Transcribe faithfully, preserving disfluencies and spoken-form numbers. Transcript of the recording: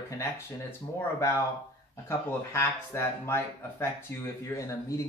Connection. It's more about a couple of hacks that might affect you if you're in a meeting.